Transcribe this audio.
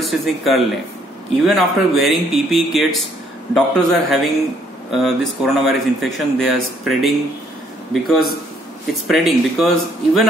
Distancing कर लें, even after wearing PPE kits, doctors are having this coronavirus infection. They are spreading because it's spreading because even.